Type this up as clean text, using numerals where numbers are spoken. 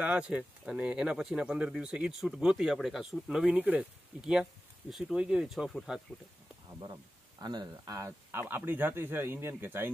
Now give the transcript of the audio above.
આ છે અને એના પછીના 15 દિવસે એ જ સૂટ ગોતી આપણે કે આ સૂટ નવી નીકળે એ ક્યાં, એ સૂટ હોઈ ગઈ 6 ફૂટ 7 ફૂટે. હા બરાબર. અને આ આપણી જાતિ છે ઇન્ડિયન કે ચાઇનીઝ?